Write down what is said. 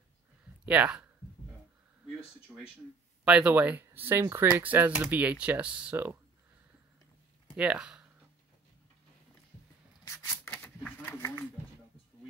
Yeah. We have a situation. By the way, same critics as the VHS, so yeah. Been trying to warn you guys about this for weeks.